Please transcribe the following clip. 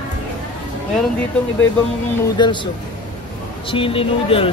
Meron ditong iba-ibang noodles, oh. Chili noodles.